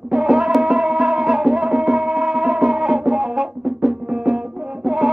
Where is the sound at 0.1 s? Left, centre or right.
Right.